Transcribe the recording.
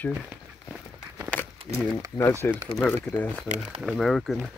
In the United States of America, there's an American.